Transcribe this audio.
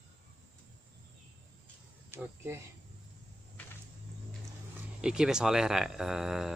Oke. Iki wis oleh, rek.